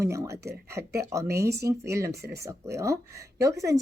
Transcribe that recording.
영화들 할 때 Amazing Films를 썼고요. 여기서 이제